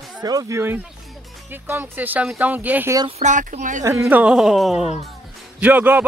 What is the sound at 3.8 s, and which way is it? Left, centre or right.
Speech, right.